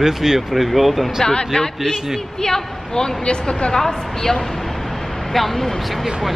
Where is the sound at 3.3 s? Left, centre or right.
Left.